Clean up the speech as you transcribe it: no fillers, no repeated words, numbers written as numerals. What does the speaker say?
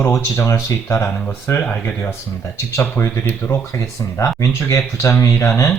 지정할 수 있다는 것을 알게 되었습니다. 직접 보여드리도록 하겠습니다. 왼쪽에 부장회의라는